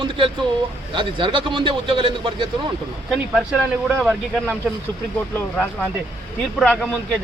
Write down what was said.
ముందుకెళ్తూ అది జరగకముందే ఉద్యోగాలు ఎందుకు భర్తీ చేస్తున్నావు అంటున్నాం. కానీ ఈ పరీక్షలన్నీ కూడా వర్గీకరణ అంశం సుప్రీంకోర్టులో అంటే తీర్పు రాకముందుకే.